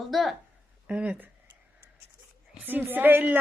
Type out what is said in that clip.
Oldu. Evet. Sil sil.